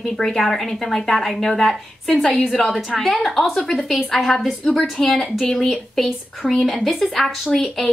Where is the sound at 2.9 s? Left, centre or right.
Centre.